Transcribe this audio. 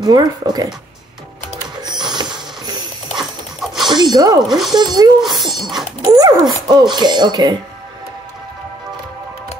Morph? Okay. Where'd he go? Where's the real morph? Okay, okay.